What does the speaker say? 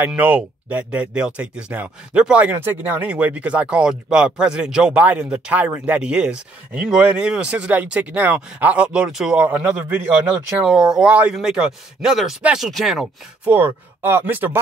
I know that they'll take this down. They're probably going to take it down anyway because I called President Joe Biden the tyrant that he is. And you can go ahead and even censor that, you take it down. I'll upload it to another video, another channel, or I'll even make another special channel for Mr.